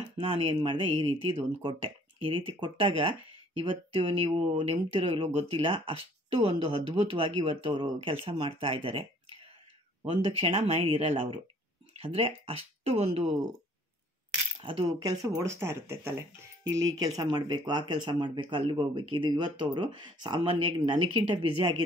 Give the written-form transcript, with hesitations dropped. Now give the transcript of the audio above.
ನಾನು ಏನು ಮಾಡಿದೆ, ಈ ರೀತಿ ಇದೊಂದು ಕೊಟ್ಟೆ. ಈ ರೀತಿ ಕೊಟ್ಟಾಗ ಇವತ್ತು ನೀವು ನಂಬ್ತಿರೋ ಇಲ್ಲವೋ ಗೊತ್ತಿಲ್ಲ, ಅಷ್ಟು ಒಂದು ಅದ್ಭುತವಾಗಿ ಇವತ್ತು ಅವರು ಕೆಲಸ ಮಾಡ್ತಾ ಇದ್ದಾರೆ. ಒಂದು ಕ್ಷಣ ಮನೇಲಿ ಇರಲ್ಲ ಅವರು. ಅಂದರೆ ಅಷ್ಟು ಒಂದು ಅದು ಕೆಲಸ ಓಡಿಸ್ತಾ ಇರುತ್ತೆ ತಲೆ. ಇಲ್ಲಿ ಕೆಲಸ ಮಾಡಬೇಕು, ಆ ಕೆಲಸ ಮಾಡಬೇಕು, ಅಲ್ಲಿಗೆ ಹೋಗ್ಬೇಕು. ಇದು ಇವತ್ತವರು ಸಾಮಾನ್ಯವಾಗಿ ನನಗಿಂತ ಬ್ಯುಸಿಯಾಗಿ.